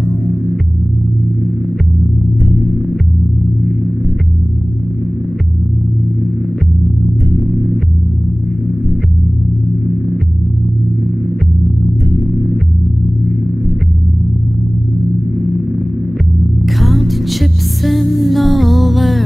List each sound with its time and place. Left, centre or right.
16.6 s music: centre